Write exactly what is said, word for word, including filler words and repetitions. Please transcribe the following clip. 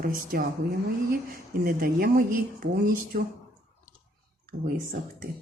Розтягуємо її і не даємо їй повністю висохти.